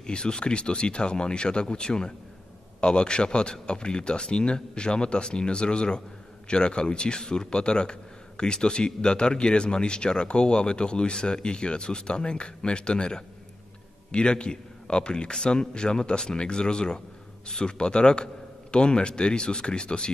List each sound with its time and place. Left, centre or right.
0.0 s a man's voice: left